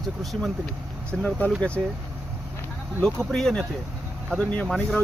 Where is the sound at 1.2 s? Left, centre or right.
Centre.